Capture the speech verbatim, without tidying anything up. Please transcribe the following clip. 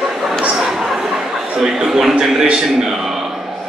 So it took one generation. Uh,